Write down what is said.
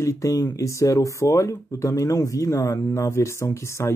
Ele tem esse aerofólio, eu também não vi na versão que saiu.